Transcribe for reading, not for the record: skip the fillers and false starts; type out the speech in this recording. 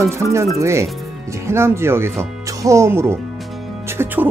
2003년도에 이제 해남 지역에서 처음으로 최초로.